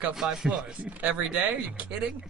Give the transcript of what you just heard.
Up 5 floors. Every day? Are you kidding?